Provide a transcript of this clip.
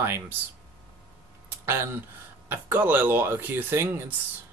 Times. And I've got a little autocue thing. It's